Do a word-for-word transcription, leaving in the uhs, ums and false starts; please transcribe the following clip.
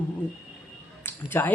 চায়ে।